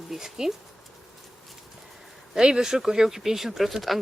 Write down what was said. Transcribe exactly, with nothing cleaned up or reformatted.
Bliski. No i wyszły koziołki pięćdziesiąt procent.